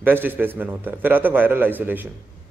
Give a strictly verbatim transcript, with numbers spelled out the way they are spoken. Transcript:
Best specimen होता है। फिर आता है वायरल आइसोलेशन।